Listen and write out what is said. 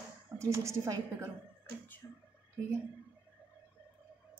अब 365 पे करो। अच्छा। ठीक है।